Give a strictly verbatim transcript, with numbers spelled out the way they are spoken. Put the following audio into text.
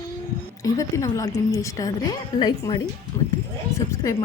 ಇವತ್ತಿನ ವ್ಲಾಗ್ ನಿಮಗೆ ಇಷ್ಟ ಆದರೆ ಲೈಕ್ ಮಾಡಿ ಮತ್ತು ಸಬ್ಸ್ಕ್ರೈಬ್.